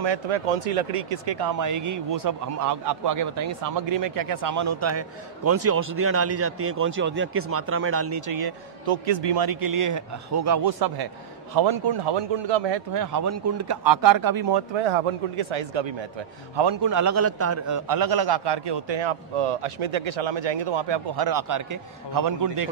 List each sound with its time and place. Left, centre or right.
0.0 s speech: right
0.6 s a man's voice: right
3.9 s a man's voice: right
14.8 s speech: right
16.5 s a man's voice: right